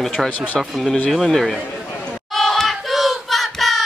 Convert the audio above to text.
Going to try some stuff from the New Zealand area.